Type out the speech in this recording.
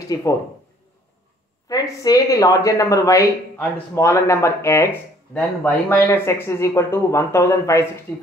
64. Friends, say the larger number y and smaller number x, then y minus x is equal to 1564.